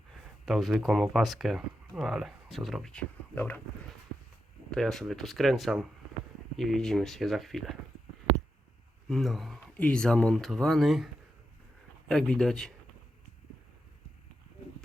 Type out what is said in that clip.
Dał zwykłą opaskę, no ale co zrobić. Dobra, to ja sobie to skręcam i widzimy się za chwilę. No i zamontowany, jak widać.